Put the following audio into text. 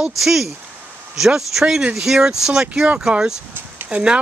LT, just traded here at Select Eurokars, and now